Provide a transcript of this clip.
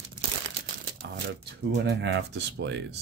Out of 2.5 displays.